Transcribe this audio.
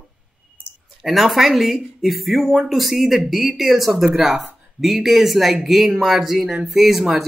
And now finally, if you want to see the details of the graph, details like gain margin and phase margin,